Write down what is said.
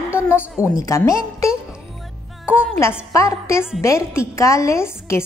Quedándonos únicamente con las partes verticales que